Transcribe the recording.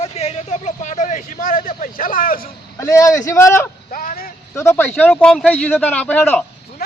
બેહ્યો તો પેલો પાડો વેચી મારે તે પૈસા લાવ્યો છું. અલે આ વેસી મારો. તાને. તો તો પૈસાનું કામ થઈ ગયું છે તને, આપણે હેડો. જૂના.